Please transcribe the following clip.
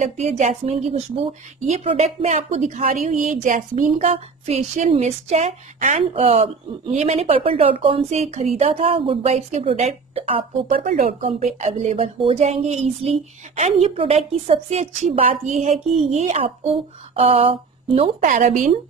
लगती है जैस्मीन की खुशबू। ये प्रोडक्ट मैं आपको दिखा रही हूँ, ये जैस्मीन का फेशियल मिस्ट है एंड ये मैंने purplle.com से खरीदा था। गुड वाइब्स के प्रोडक्ट आपको purplle.com पे अवेलेबल हो जाएंगे इजीली। एंड ये प्रोडक्ट की सबसे अच्छी बात ये है कि ये आपको नो पैराबीन।